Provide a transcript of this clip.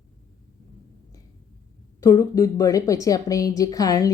થોડુંક દૂધ બળે પછી આપણે જે ખાંડ.